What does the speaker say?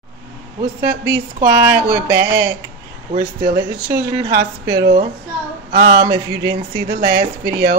What's up, B Squad? We're back. We're still at the Children's Hospital. If you didn't see the last video,